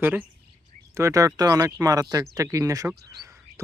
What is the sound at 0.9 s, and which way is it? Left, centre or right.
Speech, right.